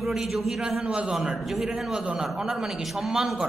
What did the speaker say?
February Zahir Raihan was honoured. Zahir Raihan was honour, honour মানে কি? সম্মান করা।